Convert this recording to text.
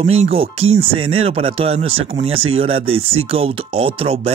Domingo 15 de enero para toda nuestra comunidad seguidora de C-Code, otro.